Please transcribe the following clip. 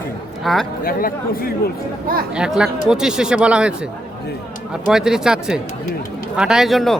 হ্যাঁ, 1 লাখ 25 বলছে। 1 লাখ 25 এসে বলা হয়েছে, আর 35 চাচ্ছে কাটায়ের জন্য।